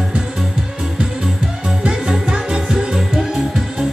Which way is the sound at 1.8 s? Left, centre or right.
Centre.